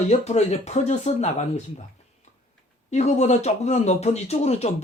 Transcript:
옆으로 이제 퍼져서 나가는 것입니다. 이거보다 조금 더 높은 이쪽으로 좀.